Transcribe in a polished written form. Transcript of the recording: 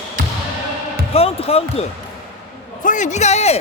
카운트, 카운트. 성현, 네가 해.